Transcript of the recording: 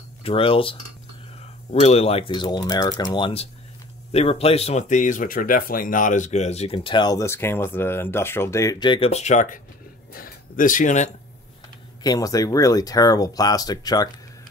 Drills. Really like these old American ones. They replaced them with these, which are definitely not as good. As you can tell, this came with an industrial Jacobs chuck. This unit came with a really terrible plastic chuck.